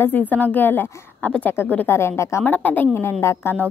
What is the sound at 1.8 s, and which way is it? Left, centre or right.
Speech, left.